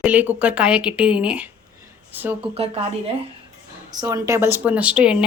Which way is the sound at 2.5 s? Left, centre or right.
Right.